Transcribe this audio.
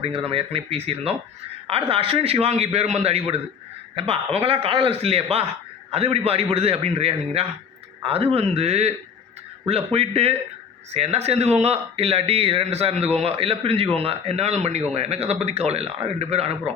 அப்படிங்கிறத நம்ம ஏற்கனவே பேசியிருந்தோம். அடுத்து அஸ்வின் சிவாங்கி பேரும் வந்து அடிபடுது. எப்பா அவங்களாம் காதலர்ஸ் இல்லையப்பா, அது எப்படிப்பா அடிபடுது அப்படின்றியா நீங்களா? அது வந்து உள்ளே போயிட்டு சேர்ந்தா சேர்ந்துக்கோங்க, இல்லாட்டி ரெண்டு சார் இருந்துக்கோங்க, இல்லை பிரிஞ்சுக்கோங்க, என்னாலும் பண்ணிக்கோங்க, எனக்கு அதை பற்றி கவலை இல்லை. ஆனால் ரெண்டு பேரும் அனுப்புகிறோம்.